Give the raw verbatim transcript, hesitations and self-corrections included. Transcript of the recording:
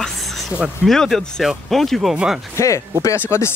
Nossa senhora. Meu Deus do céu. Vamos que vamos, mano. É, vou pegar esse quadriciclo.